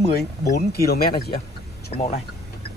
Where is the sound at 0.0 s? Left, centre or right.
Left.